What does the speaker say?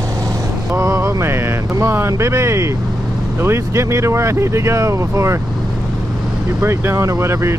Oh man, come on, baby. At least get me to where I need to go before you break down or whatever you're